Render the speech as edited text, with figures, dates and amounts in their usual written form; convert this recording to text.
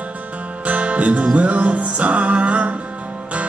In the Wilson.